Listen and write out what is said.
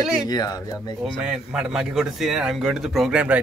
Yeah, we are making. Oh man, මට මගේ කොටස, I'm going to the program right.